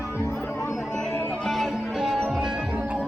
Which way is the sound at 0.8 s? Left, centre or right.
Centre.